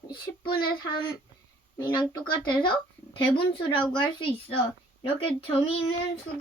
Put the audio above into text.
10분의 3이랑 똑같아서 대분수라고 할 수 있어. 이렇게 점이 있는